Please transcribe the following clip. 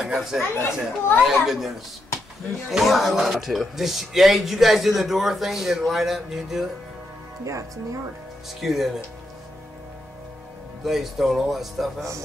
That's it. That's it. I had good news. Yeah, I love Too. Yeah, did you guys do the door thing? Did it light up? Did you do it? Yeah, it's in the yard. It's cute, isn't it? Blaze throwing all that stuff out.